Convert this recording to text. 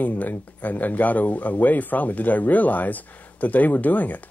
And got away from it did I realize that they were doing it.